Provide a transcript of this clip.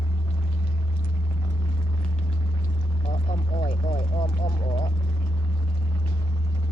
อ้ออ้อมอ้อย อ้อยอ้อม อ้อมอ้อ